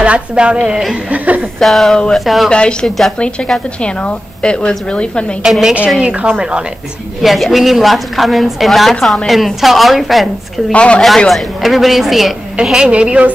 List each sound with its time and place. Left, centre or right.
0.0 s speech: centre
1.1 s speech: right
1.6 s a woman's voice: centre
2.5 s a woman's voice: centre
5.4 s speech: centre
7.2 s a woman's voice: centre
10.7 s speech: centre
11.2 s a woman's voice: centre
12.6 s speech: centre